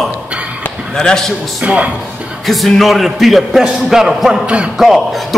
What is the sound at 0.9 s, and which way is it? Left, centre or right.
Speech, centre.